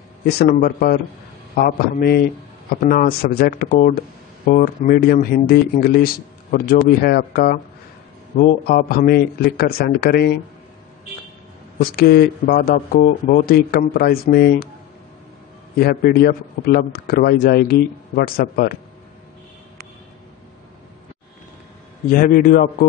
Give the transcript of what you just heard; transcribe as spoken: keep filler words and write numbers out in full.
इस नंबर पर आप हमें अपना सब्जेक्ट कोड और मीडियम हिंदी, इंग्लिश और जो भी है आपका, वो आप हमें लिखकर सेंड करें। उसके बाद आपको बहुत ही कम प्राइस में यह P D F उपलब्ध करवाई जाएगी व्हाट्सएप पर। यह वीडियो आपको।